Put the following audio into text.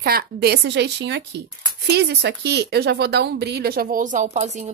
Ficar desse jeitinho aqui. Fiz isso aqui, eu já vou dar um brilho, eu já vou usar o pozinho.